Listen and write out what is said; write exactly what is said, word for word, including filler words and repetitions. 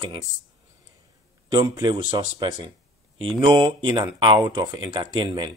Things. Don't play with such person. He know in and out of entertainment.